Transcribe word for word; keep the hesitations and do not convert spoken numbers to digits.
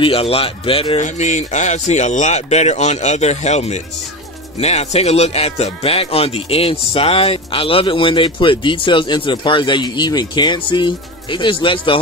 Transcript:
Be a lot better. I mean, I have seen a lot better on other helmets. Now, take a look at the back on the inside. I love it when they put details into the parts that you even can't see. It just lets the